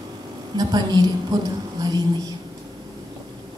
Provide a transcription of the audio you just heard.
На Памире под лавиной.